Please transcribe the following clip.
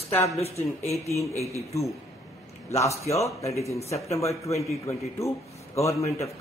Established in 1882. Last year, that is in September 2022, Government of